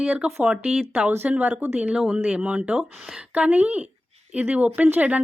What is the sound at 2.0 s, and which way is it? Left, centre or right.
Speech, centre.